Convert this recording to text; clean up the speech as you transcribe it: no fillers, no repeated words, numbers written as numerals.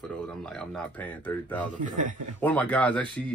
For those, I'm like, I'm not paying 30,000 for them. One of my guys actually,